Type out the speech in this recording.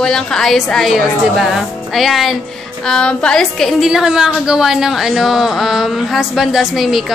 Walang kaayos-ayos, di ba? Ayan. Paalis ka, hindi na kayo makakagawa ng ano, husband does my makeup.